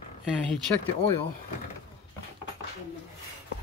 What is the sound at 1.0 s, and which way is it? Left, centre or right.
Speech, centre.